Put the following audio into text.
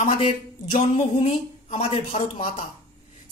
আমাদের জন্মভূমি, আমাদের ভারত মাতা।